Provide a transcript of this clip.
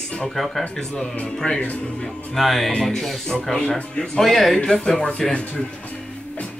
Okay. It's a prayer. Nice. Okay. Oh yeah, you definitely work it in too.